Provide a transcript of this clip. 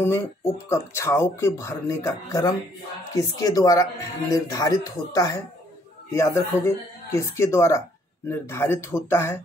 में उपकक्षाओं के भरने का क्रम किसके द्वारा निर्धारित होता है? याद रखोगे, किसके द्वारा निर्धारित होता है?